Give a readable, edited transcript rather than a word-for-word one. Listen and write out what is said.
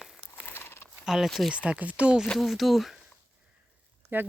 Ale tu jest tak w dół, w dół, w dół. Jak